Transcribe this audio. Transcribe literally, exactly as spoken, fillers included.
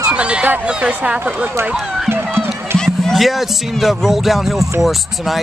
Him in the gut in the first half, it looked like. Yeah, it seemed to roll downhill for us tonight.